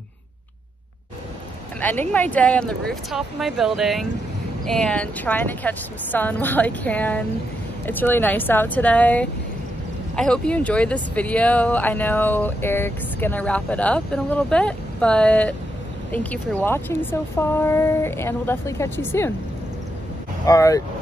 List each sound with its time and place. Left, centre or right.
1.8 s speech: centre
20.4 s speech: centre